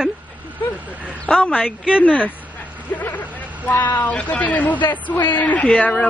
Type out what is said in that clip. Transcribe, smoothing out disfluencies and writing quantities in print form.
Oh my goodness. Wow, good thing we moved that swing. Yeah, really.